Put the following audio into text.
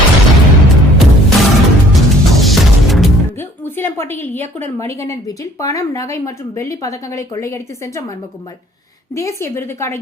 உசிலம்பட்டியில் இயக்குநர் மணிகண்டன் வீட்டில் பணம், நகை மற்றும் வெள்ளி பதக்கங்களை கொள்ளையடித்து சென்ற மர்ம கும்பல். தேசிய விருதுக்கான